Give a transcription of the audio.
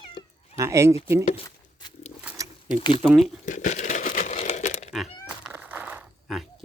อ่ะเองกิน เองกินตรงนี้ อ่ะ อ่ะ